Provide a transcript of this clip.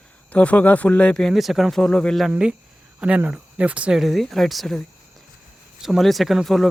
Third floor కాదు, full అయిపోయింది, second ఫ్లోర్లో వెళ్ళండి అని అన్నాడు. లెఫ్ట్ సైడ్ ఇది, రైట్ సైడ్ ఇది. సో మళ్ళీ సెకండ్ ఫ్లోర్లో.